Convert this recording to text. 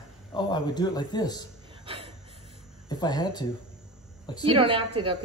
Oh, I would do it like this if I had to. Like You don't have to though.